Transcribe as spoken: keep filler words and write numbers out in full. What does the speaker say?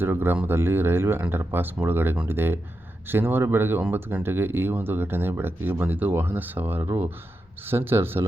ಗ್ರಾಮದಲ್ಲಿ railway under pass ಮುಳುಗಡೆಗೊಂಡಿದೆ. ಶನಿವಾರ ಬೆಳಗ್ಗೆ ಒಂಬತ್ತು ಗಂಟೆಗೆ ಈ ಒಂದು ಘಟನೆ ಬೆಳಕಿಗೆ ಬಂದಿದ್ದು, ವಾಹನ ಸವಾರರು ಸಂಚರಿಸಲು.